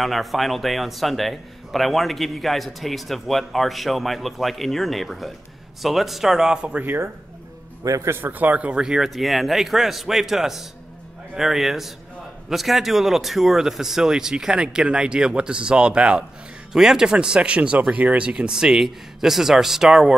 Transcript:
On our final day on Sunday, but I wanted to give you guys a taste of what our show might look like in your neighborhood. So let's start off over here. We have Christopher Clark over here at the end. Hey, Chris, wave to us. There he is. Let's kind of do a little tour of the facility so you kind of get an idea of what this is all about. So we have different sections over here, as you can see. This is our Star Wars.